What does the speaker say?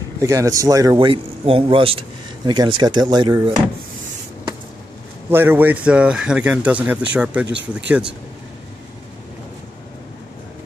Again, it's lighter weight, won't rust, and again, it's got that lighter weight, and again, doesn't have the sharp edges for the kids.